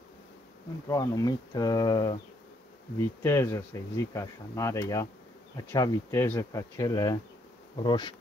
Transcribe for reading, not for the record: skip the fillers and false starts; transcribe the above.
Într-o anumită viteză, să zic așa, n-are ea acea viteză ca cele roșcate.